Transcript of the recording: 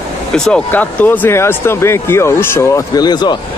Pessoal, R$ 14 também aqui, ó, o short, beleza, ó.